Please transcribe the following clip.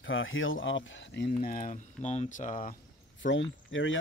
Hill up in Mount Frome area.